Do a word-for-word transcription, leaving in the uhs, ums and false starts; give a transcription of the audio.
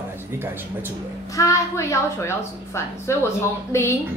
还是你家己想欲煮的？他会要求要煮饭，所以我从零。